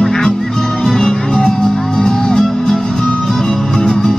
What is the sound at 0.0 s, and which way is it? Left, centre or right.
Music, centre.